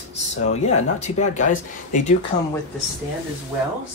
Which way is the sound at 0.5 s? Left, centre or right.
Left.